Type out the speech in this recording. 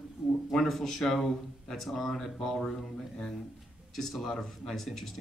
Wonderful show that's on at Ballroom, and just a lot of nice, interesting.